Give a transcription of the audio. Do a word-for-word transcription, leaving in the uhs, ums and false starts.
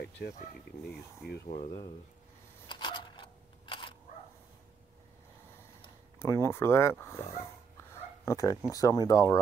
Tip if you can use, use one of those. What do you want for that? Dollar. Okay, you can sell me a dollar.